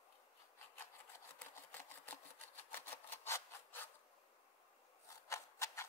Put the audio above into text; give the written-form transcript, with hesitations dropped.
(no speech)